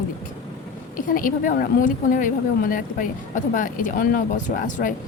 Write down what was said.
এখানে এভাবে আমরা মৌলিক 15 এভাবেও মনে রাখতে পারি, অথবা এই যে অন্ন, বস্ত্র, আশ্রয়।